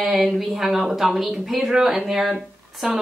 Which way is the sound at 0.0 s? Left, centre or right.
Centre.